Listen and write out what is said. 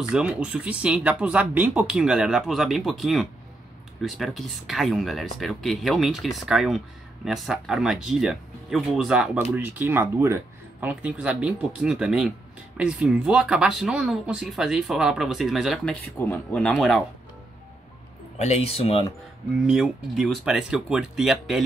Usamos o suficiente, dá pra usar bem pouquinho, galera. Dá pra usar bem pouquinho. Eu espero que eles caiam, galera. Espero que realmente que eles caiam nessa armadilha. Eu vou usar o bagulho de queimadura. Falam que tem que usar bem pouquinho também. Mas enfim, vou acabar, senão eu não vou conseguir fazer e falar pra vocês. Mas olha como é que ficou, mano. Ô, na moral. Olha isso, mano. Meu Deus, parece que eu cortei a pele.